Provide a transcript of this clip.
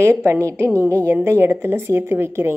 பண்ணிவிட்டு நீங்கள் எந்த இடத்துல சேர்த்து வைக்கிறீங்க.